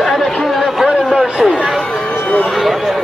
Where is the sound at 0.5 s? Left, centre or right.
Centre.